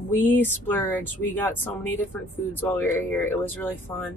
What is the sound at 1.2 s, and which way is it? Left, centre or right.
Speech, left.